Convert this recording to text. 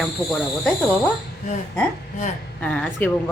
Shampoo করাবো, তাই তো বাবা? হ্যাঁ হ্যাঁ হ্যাঁ, আজকে।